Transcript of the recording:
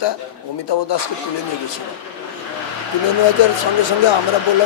অমিতাভ দাসকে তুলে নিয়ে গেছিল। তুলে নিয়ে যাওয়ার সঙ্গে সঙ্গে আমরা বললাম।